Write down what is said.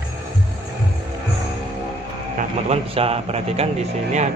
Nah, teman-teman bisa perhatikan di sini.